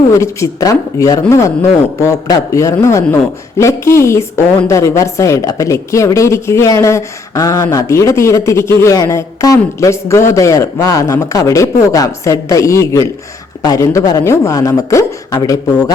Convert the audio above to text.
ഒരു ചിത്രം ഉയർന്നു വന്നു. പോപ്ഡ് അപ്പ്, ഉയർന്നു വന്നു. Lucky is on the river side. അപ്പൊ ലക്കി എവിടെ ഇരിക്കുകയാണ്? ആ നദിയുടെ തീരത്തിരിക്കുകയാണ്. Come, let's go there. വാ, നമുക്ക് അവിടെ പോകാം. Said the eagle. പരുന്ത് പറഞ്ഞു, വാ, നമുക്ക് അവിടെ പോകാം.